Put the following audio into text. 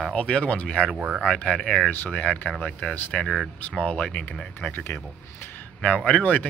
All the other ones we had were iPad Airs, so they had kind of like the standard small Lightning connector cable. Now, I didn't really think